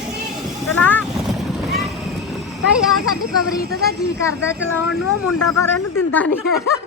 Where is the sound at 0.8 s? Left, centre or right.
Centre.